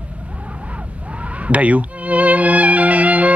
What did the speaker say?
Даю.